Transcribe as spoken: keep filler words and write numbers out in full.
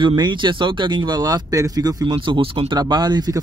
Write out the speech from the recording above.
Obviamente é só que alguém vai lá, pega, fica filmando seu rosto quando trabalha e fica.